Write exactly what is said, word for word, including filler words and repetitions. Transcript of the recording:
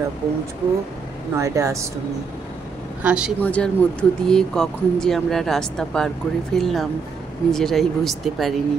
পৌঁছবো নয়ডা আশ্রমে। হাসি মজার মধ্য দিয়ে কখন যে আমরা রাস্তা পার করে ফেললাম নিজেরাই বুঝতে পারিনি।